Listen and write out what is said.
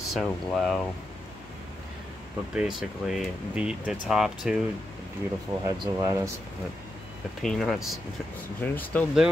So low. But basically, the top two, beautiful heads of lettuce, but the peanuts, they're still doing.